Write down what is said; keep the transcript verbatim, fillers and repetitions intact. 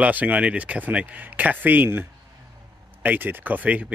Last thing I need is caffeine, caffeine-ated coffee.